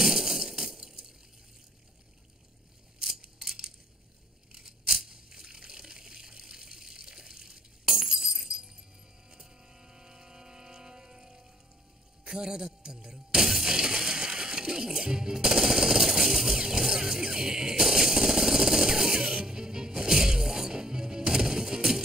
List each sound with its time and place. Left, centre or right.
0.0 s crushing: centre
3.3 s a sound: right
4.6 s tearing: centre
5.0 s water: right
8.5 s music: centre
9.3 s vehicle: right
12.3 s a sound: centre
16.5 s music: centre